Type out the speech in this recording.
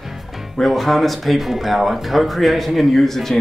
We'll harness people power, co-creating a news agenda.